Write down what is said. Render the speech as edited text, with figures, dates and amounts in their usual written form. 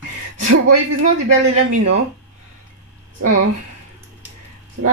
So, but if it's not the belly, let me know. So.